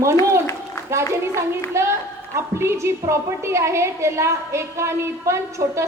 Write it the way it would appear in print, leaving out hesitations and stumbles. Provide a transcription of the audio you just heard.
म्हणून राजेंनी सांगितलं, आपली जी प्रॉपर्टी आहे त्याला एकानी पण छोटं.